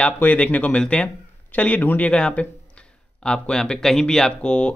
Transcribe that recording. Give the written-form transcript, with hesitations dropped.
आपको ये देखने को मिलते हैं। चलिए ढूंढिएगा यहाँ पे, आपको यहाँ पे कहीं भी आपको।